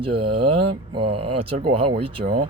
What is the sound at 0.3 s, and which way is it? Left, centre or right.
Speech, right.